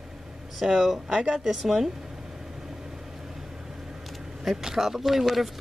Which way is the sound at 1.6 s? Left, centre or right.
Centre.